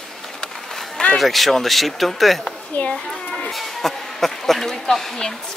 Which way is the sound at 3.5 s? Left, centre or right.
Centre.